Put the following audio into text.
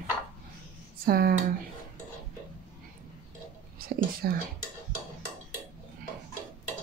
Sa isa.